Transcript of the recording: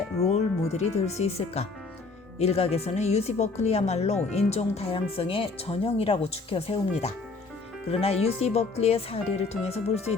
롤 모델이 될 수 있을까? 일각에서는 UC 버클리야말로 인종 다양성의 전형이라고 추켜 세웁니다. 그러나 UC 버클리의 사례를 통해서 볼 수